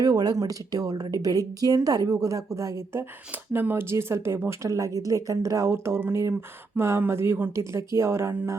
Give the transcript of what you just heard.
ಒಳಗೆ ಮಡಿಚಿಟ್ಟೆವು ಆಲ್ರೆಡಿ. ಬೆಳಿಗ್ಗೆಯಿಂದ ಅರ್ವಿ ಒಗೆದು ಹಾಕೋದಾಗಿತ್ತು. ನಮ್ಮ ಅಜ್ಜಿ ಸ್ವಲ್ಪ ಎಮೋಷ್ನಲ್ ಆಗಿದ್ಲು, ಯಾಕಂದ್ರೆ ಅವ್ರ ತವ್ರ ಮನೆ ಮದ್ವೆಗೆ ಹೊಂಟಿದ್ಲಕ್ಕಿ, ಅವ್ರ ಅಣ್ಣ.